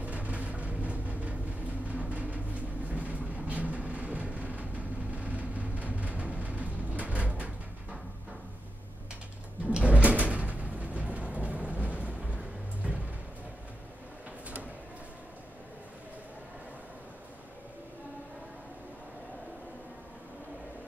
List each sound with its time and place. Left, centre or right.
0.0 s vehicle: right
1.9 s a sound: right
2.9 s vehicle: right
9.7 s sliding door: right
12.8 s music: right